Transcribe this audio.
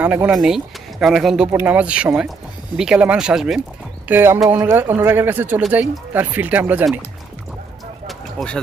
আনাগোনা নেই, কারণ এখন দুপুর নামাজের সময়, বিকালে মানুষ আসবে। তো আমরা অনুরাগের কাছে চলে যাই, তার ফিলটা আমরা জানি।